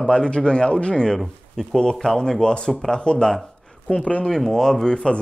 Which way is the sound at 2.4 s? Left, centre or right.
Left.